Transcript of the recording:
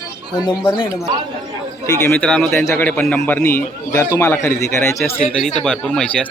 Phone number नाही ना. ठीक आहे मित्रांनो, त्यांच्याकडे पण नंबर नाही. जर तुम्हाला खरेदी करायची असेल तर इथं भरपूर म्हशी असतात.